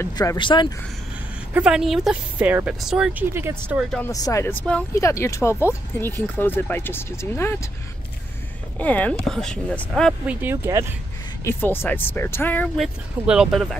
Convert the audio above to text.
Driver's side, providing you with a fair bit of storage. You do get storage on the side as well. You got your 12 volt, and you can close it by just using that. And pushing this up, we do get a full-size spare tire with a little bit of